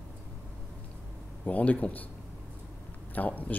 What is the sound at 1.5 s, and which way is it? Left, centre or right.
Speech, left.